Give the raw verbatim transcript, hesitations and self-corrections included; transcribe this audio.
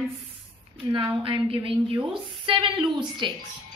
Now I'm giving you seven loose sticks.